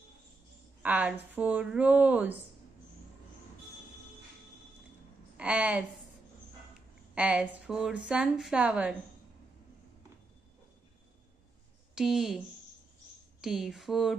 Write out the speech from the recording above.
R for rose. S, S for sunflower. T, T for